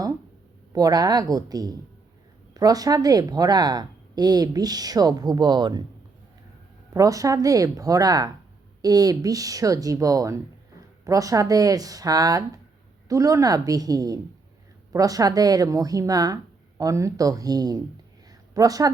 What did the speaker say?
পরাগতি। প্রসাদে ভরা এ বিশ্বভুবন, প্রসাদে ভরা এ বিশ্বজীবন। প্রসাদের স্বাদ তুলনাবিহীন, প্রসাদের মহিমা অন্তহীন। প্রসাদ।